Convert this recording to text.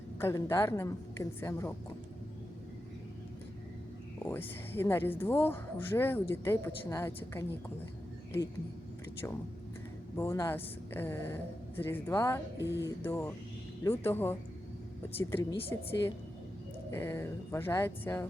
Календарним кінцем року. Ось. І на Різдво вже у дітей починаються канікули літні причому. Бо у нас з Різдва і до лютого оці 3 місяці вважається.